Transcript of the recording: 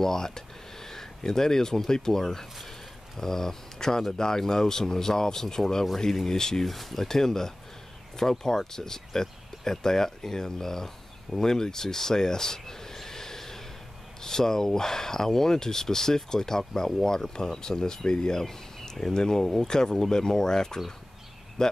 Lot, and that is when people are trying to diagnose and resolve some sort of overheating issue, they tend to throw parts at that and with limited success. So I wanted to specifically talk about water pumps in this video, and then we'll cover a little bit more after that.